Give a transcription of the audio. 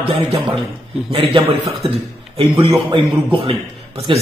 Ñaari jàmbar lañ. Ñaari jàmbar yi faq tëdd, ay mbër yoo xam ay mbëru gox lañ parce que.